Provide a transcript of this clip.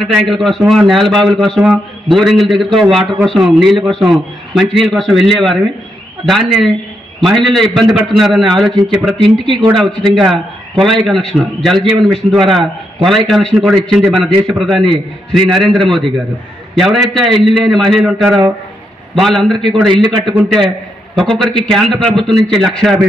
ట్యాంకుల కోసమో, నేల బావుల కోసమో, బోరింగ్ల దగ్గరకో వాటర్ కోసం, నీళ్ళ కోసం, మంచినీళ్ళ కోసం వెళ్ళేవారు. దాన్ని మహిళలు ఇబ్బంది పడుతున్నారని ఆలోచించి ప్రతి ఇంటికి కూడా ఉచితంగా కుళాయి కనెక్షన్, జలజీవన్ మిషన్ ద్వారా కుళాయి కనెక్షన్ కూడా ఇచ్చింది మన దేశ ప్రధాని శ్రీ నరేంద్ర మోదీ గారు. ఎవరైతే ఇల్లు లేని మహిళలు ఉంటారో వాళ్ళందరికీ కూడా ఇల్లు కట్టుకుంటే ఒక్కొక్కరికి కేంద్ర ప్రభుత్వం నుంచి 1,50,000.